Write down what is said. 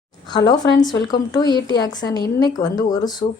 Hello friends, welcome to ET action. இன்றைக்கி வந்து ஒரு